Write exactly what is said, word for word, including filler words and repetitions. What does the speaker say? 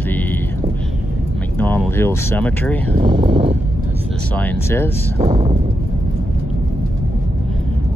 The MacDonald Hill Cemetery, as the sign says.